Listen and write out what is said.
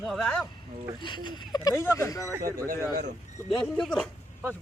હું હવે આવ્યો. બેસી જાઓ કે? તો બેસી જો કરો. બસ.